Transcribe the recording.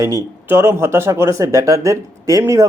হয়নি। চরম হতাশা করেছে ব্যাটারদের। তেমনিভাবে।